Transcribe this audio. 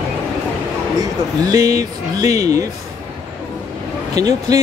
Leave. Leave. Can you please?